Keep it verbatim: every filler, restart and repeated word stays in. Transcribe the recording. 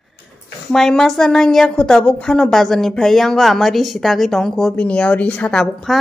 Mai masa nangya kho tabuk phano bazar ni phai yango ama risi tagui tongkho bini o risa tabuk.